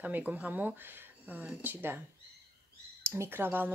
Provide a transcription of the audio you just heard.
Мегум, ҳамо чида, микроволновка.